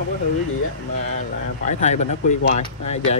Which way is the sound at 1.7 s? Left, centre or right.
Centre.